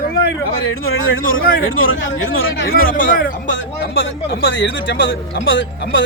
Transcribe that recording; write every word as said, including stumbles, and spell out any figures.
എഴുന്നൂറ് എഴുന്നൂറ് എഴുന്നൂറ് എഴുന്നൂറ് എഴുന്നൂറ് എഴുന്നൂറ് അമ്പത് അമ്പത് അമ്പത് അമ്പത് എഴുന്നൂറ്റമ്പത് അമ്പത് അമ്പത്.